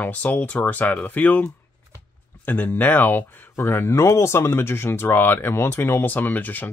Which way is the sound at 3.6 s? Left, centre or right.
Left.